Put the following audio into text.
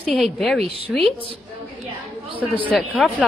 Die heet Berry Sweet. Dus dat is de Krafla.